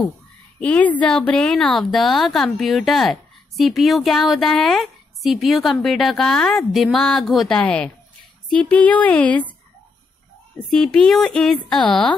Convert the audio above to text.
Is the brain of the computer. CPU क्या होता है? CPU computer का दिमाग होता है। CPU is a